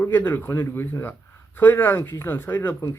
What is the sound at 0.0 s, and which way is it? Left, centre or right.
Speech, left.